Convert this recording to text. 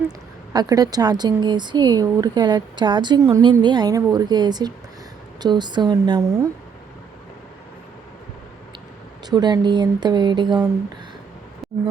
అక్కడ ఛార్జింగ్ వేసి ఊరికే అలా ఛార్జింగ్ ఉండింది, అయినా ఊరికే వేసి చూస్తూ ఉన్నాము. చూడండి ఎంత వేడిగా ఉందో.